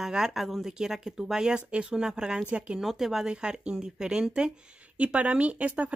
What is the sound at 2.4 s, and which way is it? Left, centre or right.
Speech, right.